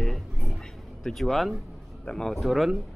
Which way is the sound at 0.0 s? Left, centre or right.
Centre.